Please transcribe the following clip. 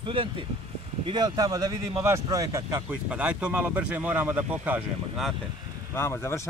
Studenti, ide li tamo da vidimo vaš projekat kako ispada? Aj to malo brže moramo da pokažemo, znate. Vamo, završavamo.